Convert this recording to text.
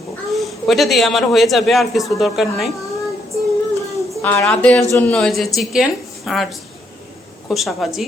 ওইটা দিয়ে আমার হয়ে যাবে, আর কিছু দরকার নাই। আর আদের জন্য ওই যে চিকেন আর খোসা ভাজি।